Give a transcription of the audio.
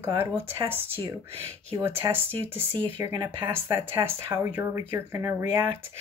God will test you. He will test you to see if you're going to pass that test, how you're going to react.